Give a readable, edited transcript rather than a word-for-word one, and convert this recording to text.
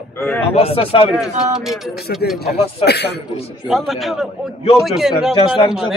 Allah sizə səbir versin. Amin. Allah sizə səbir versin. Allah o Yol göstərin, gənclərimizə.